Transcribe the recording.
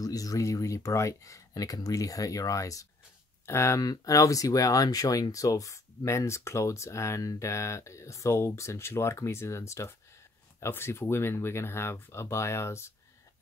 Is really, really bright, and it can really hurt your eyes. And obviously where I'm showing sort of men's clothes and thobes and shalwar kameezes and stuff, obviously for women we're going to have abayas.